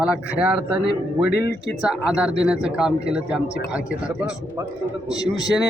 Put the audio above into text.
मला खऱ्या अर्थाने वडीलकीचा आधार देण्याचं काम केलं ते आमचे फाळके तात्या असो. शिवसेने.